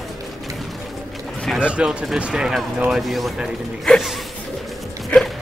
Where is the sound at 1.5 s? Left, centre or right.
Centre.